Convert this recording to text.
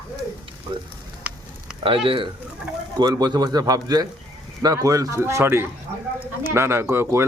এই যে কোয়েল বসে বসে ভাবছে, না কোয়েল সরি, না না কোয়েল।